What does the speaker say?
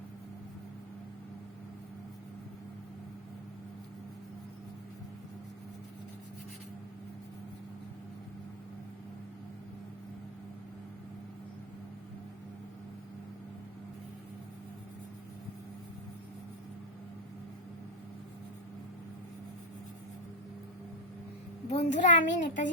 বন্ধুরা, আমি নেতাজি।